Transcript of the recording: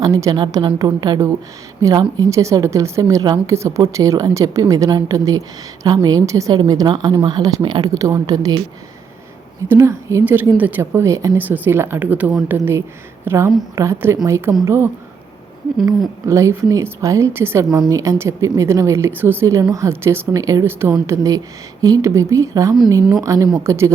అని జనార్దన్ అంటూ ఉంటాడు. మీ రామ్ ఏం చేశాడో తెలిస్తే మీరు రామ్కి సపోర్ట్ చేయరు అని చెప్పి మిథున అంటుంది. రామ్ ఏం చేశాడు మిథున అని మహాలక్ష్మి అడుగుతూ ఉంటుంది. మిథున ఏం జరిగిందో చెప్పవే అని సుశీల అడుగుతూ ఉంటుంది. రామ్ రాత్రి మైకంలో నువ్వు లైఫ్ని స్పాయిల్ చేశాడు మమ్మీ అని చెప్పి మిథున వెళ్ళి సుశీలను హగ్ చేసుకుని ఏడుస్తూ ఉంటుంది. ఏంటి బేబీ రామ్ నిన్ను అని ముఖర్జీ.